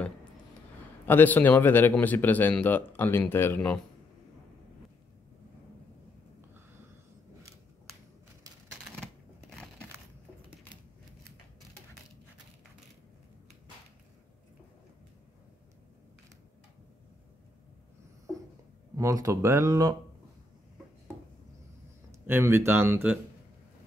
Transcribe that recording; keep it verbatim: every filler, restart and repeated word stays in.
Adesso andiamo a vedere come si presenta all'interno. Molto bello e invitante.